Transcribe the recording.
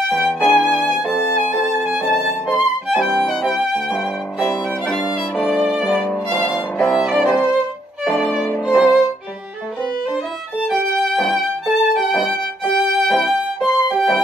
(no speech)